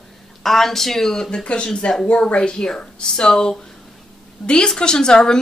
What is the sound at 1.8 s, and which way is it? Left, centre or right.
A woman's voice, left.